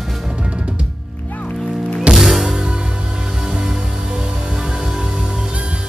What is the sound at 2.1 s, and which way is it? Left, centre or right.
Music, centre.